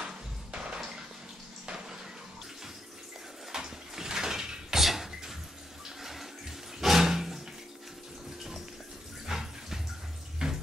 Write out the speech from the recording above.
(no speech)